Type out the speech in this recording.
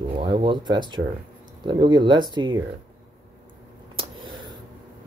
I was faster. 그 다음에 여기 last year.